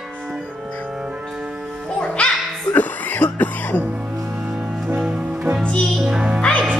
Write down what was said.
Or ants. Gee, I